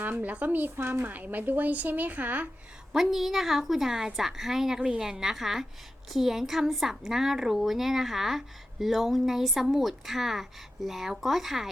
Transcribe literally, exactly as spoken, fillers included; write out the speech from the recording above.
ำแล้วก็มีความหมายมาด้วยใช่ไหมคะ วันนี้นะคะครูดาจะให้นักเรียนนะคะ เขียนคำศัพท์น่ารู้เนี่ยนะคะ ลงในสมุดค่ะ แล้วก็ถ่าย